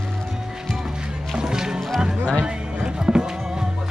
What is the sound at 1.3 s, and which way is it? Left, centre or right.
Music, centre.